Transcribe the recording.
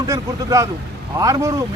ఉంటే గుర్తుకు రాదు. ఆర్మూరు.